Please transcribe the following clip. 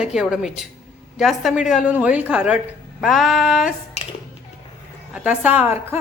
की एवढं मीठ, जास्त मीठ घालून होईल खारट. बास, आता सारखं.